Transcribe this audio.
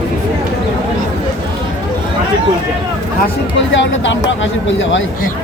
খাসির কলজা। খাসির কলজা হলে দামটাও খাসির কলজা ভাই।